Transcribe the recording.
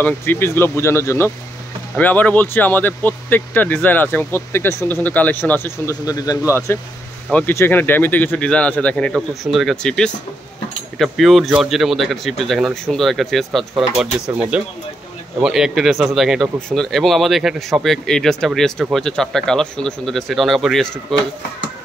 এবং থ্রি পিসগুলো বোঝানোর জন্য। আমি আবারও বলছি, আমাদের প্রত্যেকটা ডিজাইন আছে এবং প্রত্যেকটা সুন্দর সুন্দর কালেকশন আছে, সুন্দর সুন্দর ডিজাইনগুলো আছে। এবং কিছু এখানে ড্যামিতে কিছু ডিজাইন আছে, দেখেন এটা খুব সুন্দর একটা থ্রি পিস, এটা পিওর জর্জেটের মধ্যে একটা থ্রি পিস, দেখেন অনেক সুন্দর একটা ড্রেস কাজ করা গর্জেসের মধ্যে। এবং এই একটা ড্রেস আছে দেখেন, এটা খুব সুন্দর। এবং আমাদের এখানে একটা শপে এই ড্রেসটা রিস্টক হয়েছে, চারটা কালার, সুন্দর সুন্দর ড্রেস, এটা অনেক আবার রিস্টক।